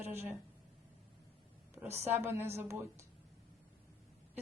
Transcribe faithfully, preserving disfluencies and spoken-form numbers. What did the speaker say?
Бережи, про себе не забудь.